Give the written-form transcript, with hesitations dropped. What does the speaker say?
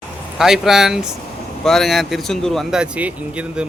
Hi friends, பாருங்கள் திருச்செந்தூர் வந்தாச்சு. இங்கிருந்து.